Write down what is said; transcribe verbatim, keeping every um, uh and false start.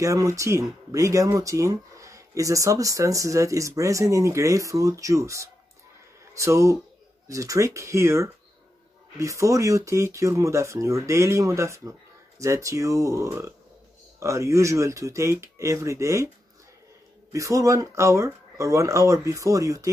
Bergamotene. Bergamotene is a substance that is present in grapefruit juice. So the trick here, before you take your modafinil, your daily modafinil that you are usual to take every day, before one hour or one hour before you take.